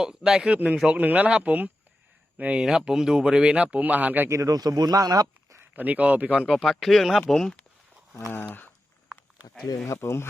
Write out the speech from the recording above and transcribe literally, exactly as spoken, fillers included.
ได้คืบหนึ่งศอกหนึ่งแล้วนะครับ ผม นี่นะครับ ผมดูบริเวณนะครับ ผมอาหารการกินอุดมสมบูรณ์มากนะครับ ตอนนี้ก็พี่กรณ์ก็พักเครื่องนะครับ ผม อ่า พักเครื่องนะครับผม